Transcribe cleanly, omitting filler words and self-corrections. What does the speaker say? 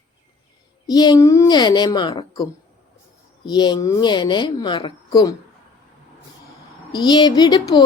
എങ്ങനെ മറക്കും? എങ്ങനെ മറക്കും? എവിടെ?